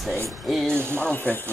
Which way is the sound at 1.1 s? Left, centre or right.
Left.